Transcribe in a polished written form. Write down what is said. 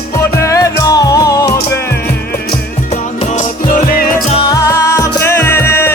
পড়ে রবে। চলে যাবে।